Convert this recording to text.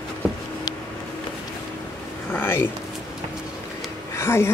Hi. Hi.